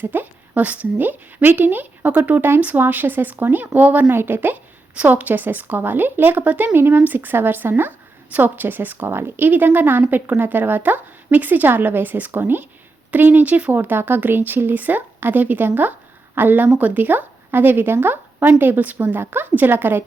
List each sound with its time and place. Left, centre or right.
0.0 s a woman's voice: right